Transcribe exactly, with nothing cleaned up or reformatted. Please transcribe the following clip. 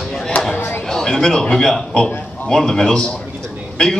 In the middle, we've got, well, one of the middles, Big.